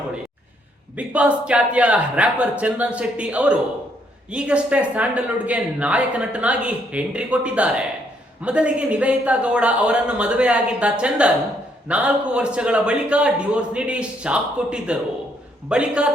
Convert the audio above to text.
Big boss ಖ್ಯಾತಿಯ wrapper Chandan Shetty ಅವರು ಈಗಷ್ಟೇ ಸ್ಯಾಂಡಲ್ವುಡ್ಗೆ ನಾಯಕ ನಟನಾಗಿ ಎಂಟ್ರಿ ಕೊಟ್ಟಿದ್ದಾರೆ. ಮೊದಲಿಗೆ ನಿವೇದಿತಾ ಗೌಡ ಅವರನ್ನು ಮದುವೆಯಾಗಿದ್ದ ಚಂದನ್ 4 ವರ್ಷಗಳ ಬಳಿಕ ಡಿವೋರ್ಸ್ ನೀಡಿ ಶಾಕ್ ಕೊಟ್ಟಿದ್ದರು. ಬಳಿಕ.